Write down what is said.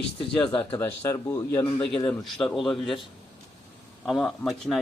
Değiştireceğiz arkadaşlar. Bu yanında gelen uçlar olabilir. Ama makine